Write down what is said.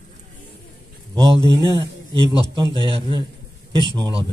Valideynə evladdan dəyərli heç nə ola bilməz.